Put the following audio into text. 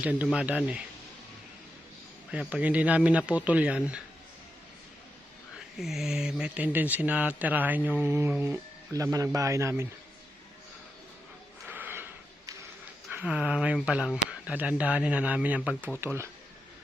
Diyan dumadaan eh. Kaya pag hindi namin naputol yan, eh, may tendency na tirahin yung laman ng bahay namin. Ngayon pa lang, dadandahanin na namin yung pagputol.